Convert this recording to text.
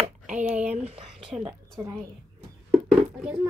8 a.m. today. I guess my